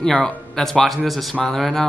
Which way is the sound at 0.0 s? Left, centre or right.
Centre.